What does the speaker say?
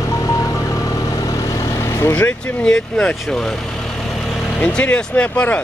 Уже темнеть начало. Интересный аппарат.